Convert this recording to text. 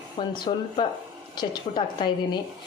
ಒಂದು ಸ್ವಲ್ಪ ಚಚ್ಬಿಟ್ಟು ಹಾಕ್ತಾಯಿದ್ದೀನಿ.